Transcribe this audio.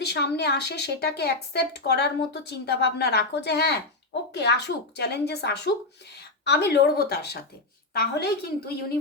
সামনে আসে সেটাকে অ্যাকসেপ্ট করার মতো চিন্তাভাবনা রাখো যে হ্যাঁ ওকে, আসুক, চ্যালেঞ্জেস আসুক, আমি লড়বো তার সাথে। তাহলেই কিন্তু।